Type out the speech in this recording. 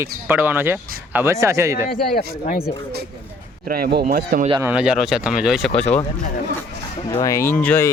પડવાનો છે. આ બચ્ચા છે હજી તો. મિત્રો, અહીંયા બહુ મસ્ત મજાનો નજારો છે, તમે જોઈ શકો છો. જો, એન્જોય.